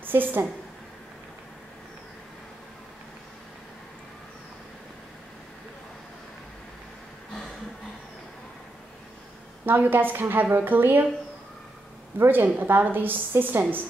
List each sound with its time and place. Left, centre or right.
0.0 s a woman's voice: right
9.7 s a woman's voice: right
12.2 s a woman's voice: right